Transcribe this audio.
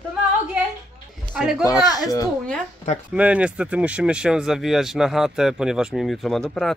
To ma ogień! Ale go na stół, nie? Tak. My niestety musimy się zawijać na chatę, ponieważ mi jutro ma do pracy.